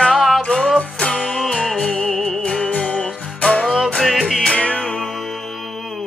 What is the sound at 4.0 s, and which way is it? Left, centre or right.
Music, centre.